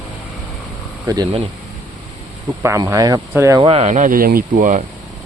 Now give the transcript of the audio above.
กระเด็นวะนี่ ลูกปาล์มหายครับ แสดงว่าน่าจะยังมีตัว